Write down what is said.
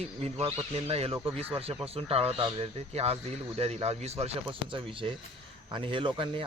विधवा पत्नींना हे लोक 20 वर्षापासून टाळत आले होते की आज देईल, उद्या देईल. आज 20 वर्षापासूनचा विषय आणि हे लोकांनी.